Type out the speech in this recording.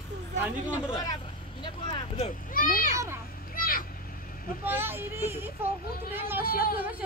یعنی کن برا. بده. بابا، ایری، ای فوقوت نه ماشیت نمیشه.